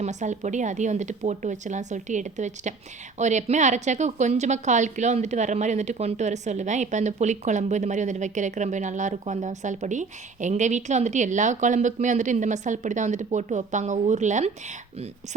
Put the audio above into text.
மசால் பொடி அதையும் வந்துட்டு போட்டு வச்சிடலாம்னு சொல்லிட்டு எடுத்து வச்சிட்டேன். ஒரு எப்பவுமே அரைச்சாக்க கொஞ்சமாக 1/4 கிலோ வந்துட்டு வர மாதிரி வந்துட்டு கொண்டு வர சொல்லுவேன். இப்போ அந்த புளிக்குழம்பு இந்த மாதிரி வந்துட்டு வைக்கிறதுக்கு ரொம்ப நல்லாயிருக்கும் அந்த மசால் பொடி. எங்கள் வீட்டில் வந்துட்டு எல்லா குழம்புக்குமே வந்துட்டு இந்த மசால் பொடி தான் வந்துட்டு போட்டு வைப்பாங்க ஊரில்.